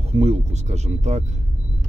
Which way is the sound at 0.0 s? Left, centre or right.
Right.